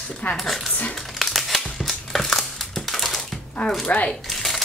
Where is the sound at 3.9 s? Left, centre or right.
Left.